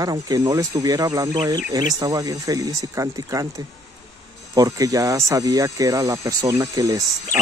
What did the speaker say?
Aunque no le estuviera hablando a él, él estaba bien feliz y cante y cante, porque ya sabía que era la persona que les